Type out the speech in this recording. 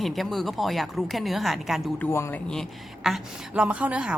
เห็นแค่มือก็พออยากรู้แค่เนื้อหาในการดูดวงอะไรอย่างงี้อ่ะเรามาเข้าเนื้อหา